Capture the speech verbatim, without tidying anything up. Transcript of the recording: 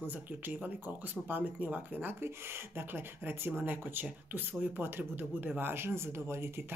Zaključivali koliko smo pametni, ovakvi, onakvi. Dakle, recimo, neko će tu svoju potrebu da bude važan zadovoljiti.